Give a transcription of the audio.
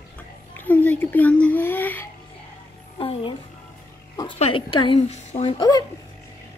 Sometimes they could be under there. Oh yeah. Let's play the game fine. Oh, wait.